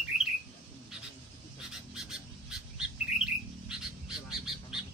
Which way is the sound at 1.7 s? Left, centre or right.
Centre.